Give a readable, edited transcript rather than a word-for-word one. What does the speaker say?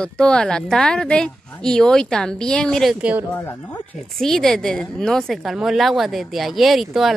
Toda la tarde y hoy también, mire que toda la noche. Sí, desde no se calmó el agua desde ayer y toda.